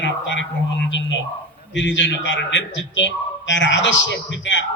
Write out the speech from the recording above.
তারেক রহমানের জন্য তিনি যেন তার নেতৃত্ব, তার আদর্শ পিতা।